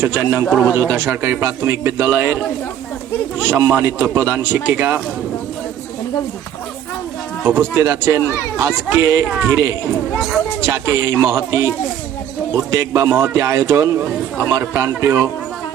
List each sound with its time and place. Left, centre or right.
0.0 s speech: right
7.4 s speech: right
10.2 s speech: centre
10.6 s speech: right